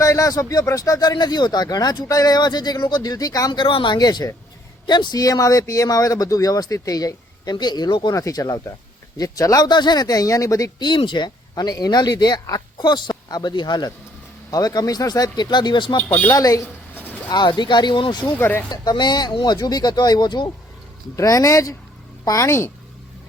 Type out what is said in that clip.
ચૂંટાયેલા સભ્યો ભ્રષ્ટાચારી નથી હોતા. ઘણા ચૂંટાયેલા એવા છે જે લોકો દિલથી કામ કરવા માંગે છે. કેમ સીએમ આવે, પીએમ આવે તો બધું વ્યવસ્થિત થઈ જાય? કેમ કે એ લોકો નથી ચલાવતા. જે ચલાવતા છે ને તે અહીંયાની બધી ટીમ છે અને એના લીધે આખો આ બધી હાલત. હવે કમિશનર સાહેબ કેટલા દિવસમાં પગલાં લઈ, આ અધિકારીઓનું શું કરે? તમે, હું હજુ બી કહેતો આવ્યો છું, ડ્રેનેજ પાણી.